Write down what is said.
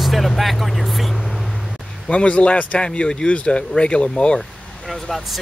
Instead of back on your feet. When was the last time you had used a regular mower? When I was about